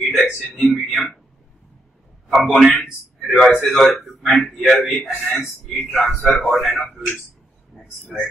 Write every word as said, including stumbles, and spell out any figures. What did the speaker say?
Heat exchanging medium, components, devices or equipment. Here we enhance heat transfer or nanofluids. Next slide.